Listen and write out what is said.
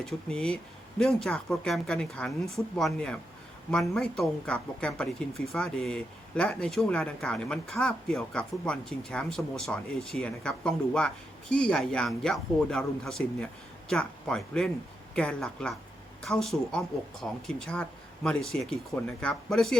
ชุดนี้ เนื่องจากโปรแกรมการแข่งขันฟุตบอลเนี่ยมันไม่ตรงกับโปรแกรมปฏิทินฟีฟ่าเดย์และในช่วงเวลาดังกล่าวเนี่ยมันคาบเกี่ยวกับฟุตบอลชิงแชมป์สโมสรเอเชียนะครับต้องดูว่าพี่ใหญ่อย่างยะโฮดารุนทาซิมเนี่ยจะปล่อยผู้เล่นแกนหลักๆ เข้าสู่อ้อมอกของทีมชาติมาเลเซียกี่คนนะครับมาเลเซีย